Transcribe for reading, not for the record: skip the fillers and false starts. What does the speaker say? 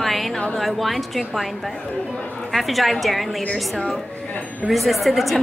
Wine, although I wanted to drink wine, but I have to drive Darren later, so I resisted the